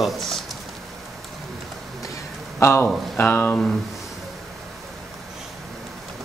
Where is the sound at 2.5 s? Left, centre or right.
Left.